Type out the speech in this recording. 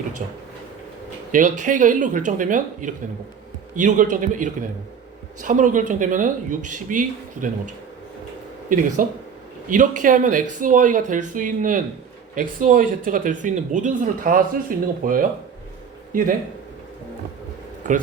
그렇죠. 얘가 k가 1로 결정되면 이렇게 되는 거고, 2로 결정되면 이렇게 되는 거고, 3으로 결정되면은 6, 12, 9 되는 거죠. 이해되겠어? 이렇게 하면 xy가 될 수 있는, xy, z가 될 수 있는 모든 수를 다 쓸 수 있는 거 보여요? 이해돼? 그래서.